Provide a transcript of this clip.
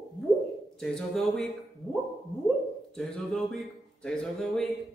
Whoop. Days of the week. Whoop, whoop. Days of the week. Days of the week.